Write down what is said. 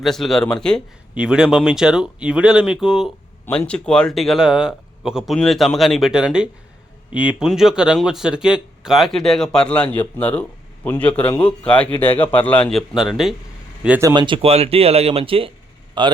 వెంకటేశ్వర్లు గారు మనకి ఈ వీడియో పంపించారు. ఈ వీడియోలో మీకు మంచి క్వాలిటీ గల ఒక పుంజునైతే అమ్మకానికి పెట్టారండి. ఈ పుంజు యొక్క రంగు వచ్చేసరికి కాకిడేగ పర్లా అని చెప్తున్నారు. పుంజు యొక్క రంగు కాకిడేగ పర్లా అని చెప్తున్నారండి. ఇదైతే మంచి క్వాలిటీ, అలాగే మంచి.